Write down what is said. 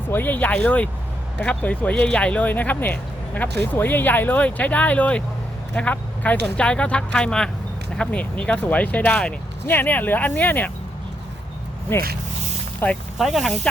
สวยๆใหญ่ๆเลยนะครับสวยๆใหญ่ๆเลยนะครับเนี่ยนะครับสวยๆใหญ่ๆเลยใช้ได้เลย นะครับใครสนใจก็ทักทายมานะครับนี่ก็สวยใช้ได้นี่เนี่ยเหลืออันเนี้ยเนี่ย นี่ ใส่กระถาง